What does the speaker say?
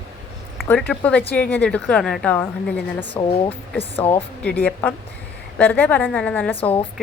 ഒരു ട്രിപ്പ് വെച്ച് കഴിഞ്ഞാൽ ഇത് എടുക്കുകയാണ് കേട്ടോ. കണ്ടില്ലേ, നല്ല സോഫ്റ്റ് സോഫ്റ്റ് ഇടിയപ്പം. വെറുതെ പറയുന്ന നല്ല നല്ല സോഫ്റ്റ്.